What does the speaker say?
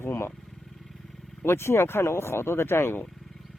吗？我亲眼看着我好多的战友。